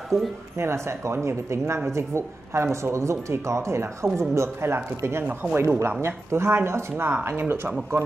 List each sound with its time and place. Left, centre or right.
0.1 s speech: right
5.2 s speech: right
5.6 s speech: right